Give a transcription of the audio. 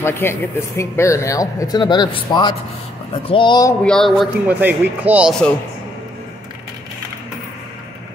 I can't get this pink bear now. It's in a better spot. But the claw, we are working with a weak claw, so.